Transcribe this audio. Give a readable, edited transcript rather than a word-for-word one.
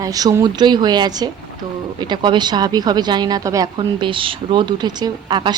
সমুদ্রই হয়ে আছে। তো এটা কবে স্বাভাবিক হবে জানি না, তবে এখন বেশ রোদ উঠেছে, আকাশ।